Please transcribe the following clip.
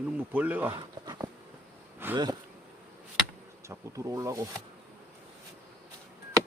이놈의 벌레가 왜 자꾸 들어올라고.